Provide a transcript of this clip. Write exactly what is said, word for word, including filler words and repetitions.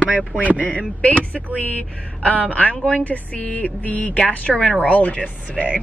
My appointment, and basically um, I'm going to see the gastroenterologist today.